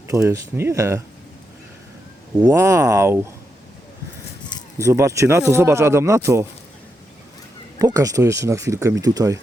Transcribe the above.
To jest? Nie. Wow! Zobaczcie na to, zobacz, Adam, na to. Pokaż to jeszcze na chwilkę mi tutaj.